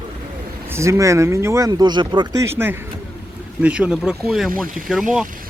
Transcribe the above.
Сімейний мінівен, дуже практичний, нічого не бракує, мультикермо.